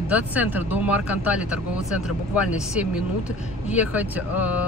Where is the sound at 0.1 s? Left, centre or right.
Centre.